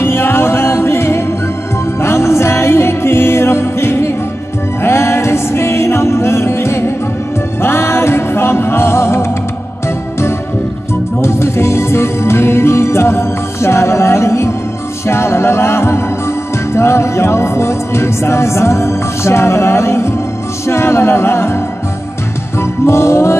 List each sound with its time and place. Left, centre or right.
0.0 s music: left
11.1 s music: left
22.6 s music: left